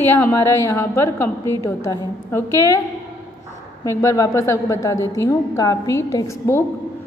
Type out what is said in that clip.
यह हमारा यहाँ पर कंप्लीट होता है। ओके, मैं एक बार वापस आपको बता देती हूँ। Copy, text book.